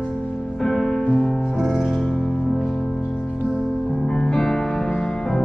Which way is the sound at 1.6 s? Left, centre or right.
Centre.